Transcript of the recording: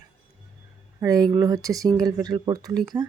আর এইগুলো হচ্ছে single petal portulaca.